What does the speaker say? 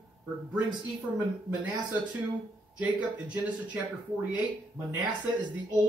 or brings Ephraim and Manasseh to Jacob in Genesis chapter 48. Manasseh is the